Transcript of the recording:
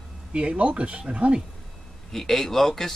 He ate locusts and honey. He ate locusts?